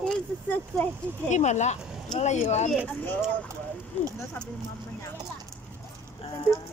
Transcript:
Di mala. Malayuan. Ano sabi ng mama niya?